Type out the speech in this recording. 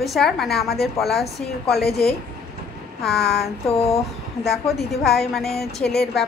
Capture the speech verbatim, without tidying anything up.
Sir মানে আমাদের পলাশির কলেজেই। তো দেখো দিদিভাই মানে ছেলের ব্যাপার।